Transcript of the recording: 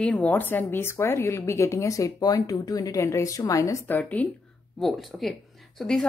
Watts, and V square you will be getting as 8.22 into 10 raised to minus 13 volts. Okay, so these